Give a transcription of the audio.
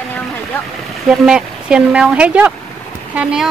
Sieun meong hejo. Chanel.